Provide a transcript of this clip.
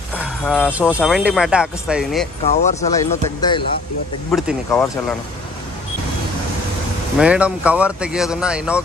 So 70 ಮ್ಯಾಟೆ ಹಾಕಿಸ್ತಾ ಇದ್ದೀನಿ. Covers ಎಲ್ಲ ಇನ್ನೂ ತೆಗ್ದೇ ಇಲ್ಲ, ಇವತ್ತು ತೆಗ್ದ್ಬಿಡ್ತೀನಿ ಕವರ್ಸ್ ಎಲ್ಲನೂ. Madam cover ತೆಗಿಯೋದನ್ನ.